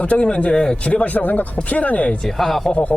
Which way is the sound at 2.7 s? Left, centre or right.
Left.